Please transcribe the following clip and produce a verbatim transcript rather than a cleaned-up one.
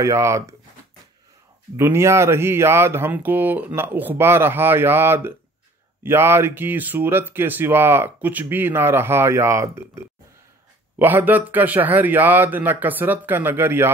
याद। दुनिया रही याद हमको न उक़बा रहा याद, यार की सूरत के सिवा कुछ भी ना रहा याद। वहदत का शहर याद न कसरत का नगर याद।